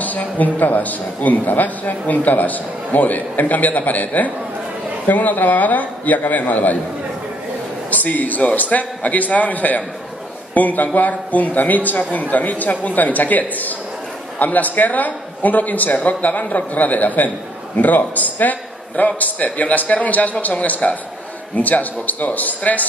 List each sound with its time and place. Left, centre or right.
0.0 s a man's voice: left
7.9 s a man's voice: left